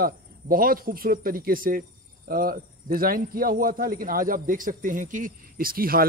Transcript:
बहुत खूबसूरत तरीके से डिज़ाइन किया हुआ था, लेकिन आज आप देख सकते हैं कि इसकी हालत।